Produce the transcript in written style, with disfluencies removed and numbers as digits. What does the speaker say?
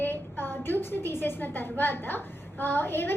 ట్యూబ్స్ని తీసేసిన తర్వాత ఏవైనా